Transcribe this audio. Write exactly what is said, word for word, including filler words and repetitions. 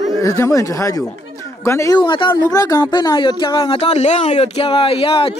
जमो हाजू गन इउ ngata Nubra गांव पे ना योत क्या ngata ले योत क्या या।